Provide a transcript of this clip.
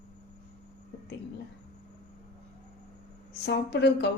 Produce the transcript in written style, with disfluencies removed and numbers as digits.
பார்த்தீங்களா, சாப்பிட்றதுக்கு.